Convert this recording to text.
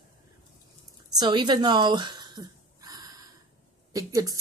So even though it